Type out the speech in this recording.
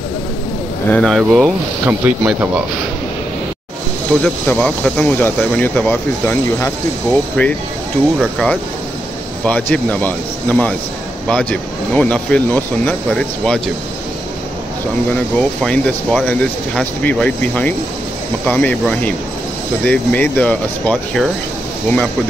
And I will complete my tawaf. तो जब तवाफ़ ख़त्म हो जाता है, when your tawaf is done, you have to go pray 2 rakat wajib namaz, wajib, no nafil, no sunnat, but it's wajib. So I'm gonna go find the spot, and this has to be right behind Maqam Ibrahim. So they've made a spot here. वो मैं आपको